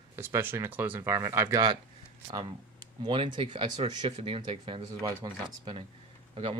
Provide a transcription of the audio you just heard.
especially in a closed environment. I've got one intake. I sort of shifted the intake fan. This is why this one's not spinning. I've got